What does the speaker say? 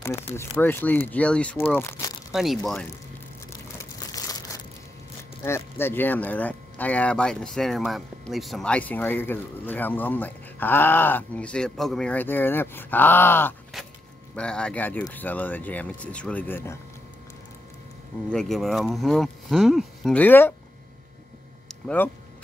This is Freshly's Jelly Swirl Honey Bun. That jam there, that I got a bite in the center, might leave some icing right here because look how I'm going like, ah, you can see it poking me right there and there, ah. But I gotta do it because I love that jam. It's really good now. They give me, see that? Well.